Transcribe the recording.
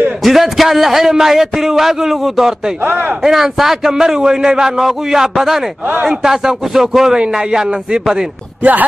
Jidadkaad la xiri maayo tiri waagii lagu doortay, inaan saaka mari weynay baa noogu yaab badane. Intaasaan ku soo koobaynaa, iyaanan sii badin.